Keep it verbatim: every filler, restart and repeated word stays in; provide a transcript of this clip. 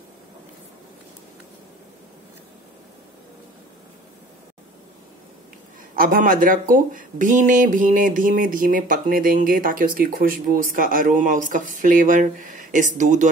अब हम अदरक को भीने भीने धीमे धीमे पकने देंगे ताकि उसकी खुशबू, उसका अरोमा, उसका फ्लेवर इस दूध और